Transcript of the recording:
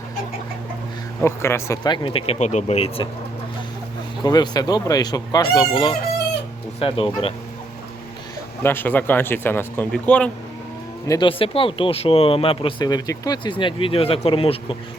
Ох, красота, як мені таке подобається. Коли все добре і щоб у кожного було все добре. Так що закінчиться у нас комбікорм. Не досипав, то що мене просили в Тіктоці зняти відео за кормушку.